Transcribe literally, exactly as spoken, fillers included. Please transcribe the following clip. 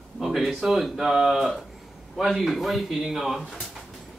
Okay, so the what are you what are you feeling now? Ah?